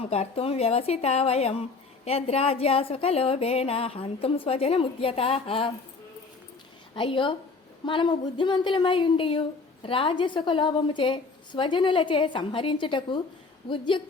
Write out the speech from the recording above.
కర్తుం వ్యవసితా వయం యద్రాజ్య సుఖలోభేన హంతుం స్వజనముద్యతాః. అయ్యో, మనము బుద్ధిమంతులమై ఉండియు రాజ్యసుఖలోభముచే స్వజనులచే సంహరించుటకు.